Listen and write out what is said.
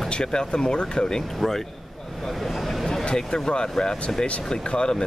Chip out the mortar coating. Right. Take the rod wraps and basically cut them.